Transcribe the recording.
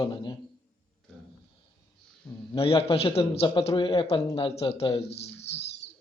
Nie? Tak. No i jak pan się tym zapatruje, jak pan na te.